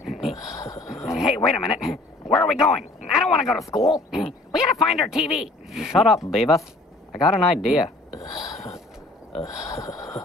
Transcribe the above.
Hey, wait a minute. Where are we going? I don't want to go to school. We gotta find our TV. Shut up, Beavis. I got an idea.